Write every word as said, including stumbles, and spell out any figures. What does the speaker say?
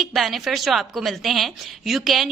Benefits जो आपको मिलते हैं, you can.